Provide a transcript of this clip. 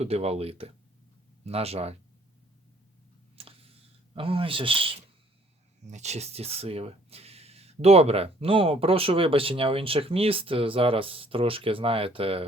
Туди валити. На жаль. Ой же ж, нечисті сили. Добре, ну, прошу вибачення у інших міст. Зараз трошки, знаєте,